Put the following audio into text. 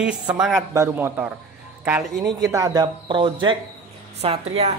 Semangat Baru Motor. Kali ini kita ada project Satria.